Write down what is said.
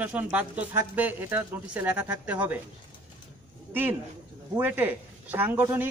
বাধ্য থাকবে, এটা নোটিশে লেখা থাকতে হবে। 3, বুয়েটে সাংগঠনিক।